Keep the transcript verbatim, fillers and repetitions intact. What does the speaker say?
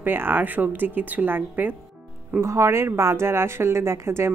আর সবজি কিছু লাগবে। ঘরের বাজার আসলে দেখা যায়।